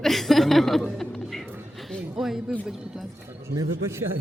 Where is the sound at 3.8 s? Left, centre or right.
Right.